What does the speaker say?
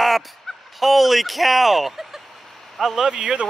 Holy cow. I love you. You're the